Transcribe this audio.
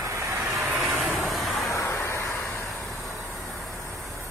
(no speech)